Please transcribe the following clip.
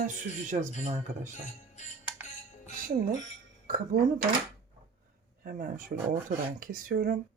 Süzeceğiz bunu arkadaşlar. Şimdi kabuğunu da hemen şöyle ortadan kesiyorum.